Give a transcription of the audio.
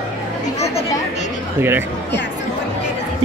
Look at her.